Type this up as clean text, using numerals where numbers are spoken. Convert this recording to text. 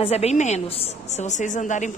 Mas é bem menos. Se vocês andarem